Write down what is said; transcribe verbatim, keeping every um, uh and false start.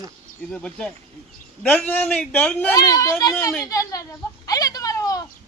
इधर बच्चा, डरना नहीं, डरना नहीं, डरना नहीं। હાલો તમારો.